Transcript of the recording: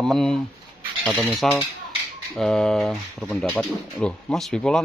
Teman atau misal berpendapat, loh Mas, bipolar.